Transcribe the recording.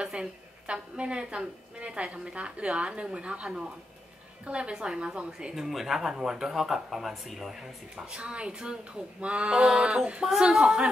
10%จำไม่แน่ใจทำไม่ได้เหลือ 15,000 วอน ก็เลยไปสอยมาสองเซต 15,000 วอนก็เท่ากับประมาณ 450 บาท ใช่ ซึ่งถูกมาก โอ้ถูกมาก ซึ่งของข้างใน